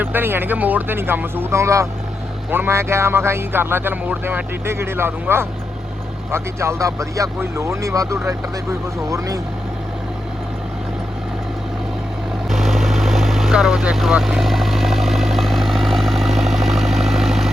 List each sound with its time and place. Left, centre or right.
0.0 s speech: centre
12.5 s vehicle: centre